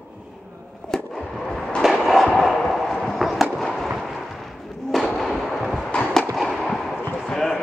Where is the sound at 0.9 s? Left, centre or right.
Centre.